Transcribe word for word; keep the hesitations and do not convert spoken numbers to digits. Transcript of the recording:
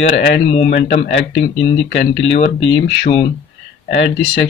And momentum acting in the cantilever beam shown. At the